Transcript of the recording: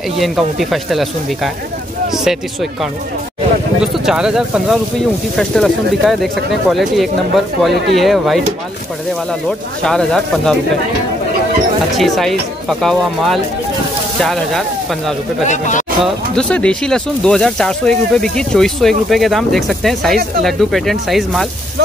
ये इनका ऊटी फर्स्ट लहसुन बिका है 3791। दोस्तों 4015 रुपये ये ऊटी फर्स्ट लहसुन बिका है। देख सकते हैं क्वालिटी एक नंबर क्वालिटी है, वाइट माल, पर्दे वाला लोट, 4015 रुपये। अच्छी साइज़, पका हुआ माल, 4015 रुपये प्रति क्विंटल। दोस्तों देशी लहसुन 2401 रुपये बिकी, 2401 रुपये के दाम। देख सकते हैं size, Laddu patent size माल।